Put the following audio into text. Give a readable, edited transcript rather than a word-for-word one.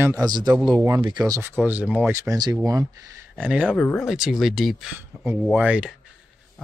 As the 001 because of course it's a more expensive one, and you have a relatively deep, wide.